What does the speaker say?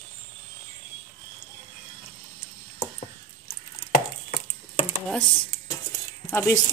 बस अब इस।